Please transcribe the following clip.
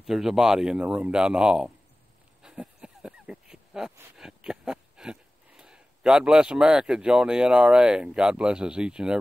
There's a body in the room down the hall. God bless America, join the NRA, and God bless us each and every.